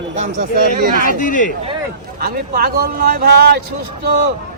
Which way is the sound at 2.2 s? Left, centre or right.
Right.